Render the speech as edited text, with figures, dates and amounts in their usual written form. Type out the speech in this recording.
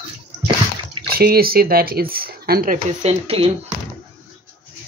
Till you see that it's 100% clean.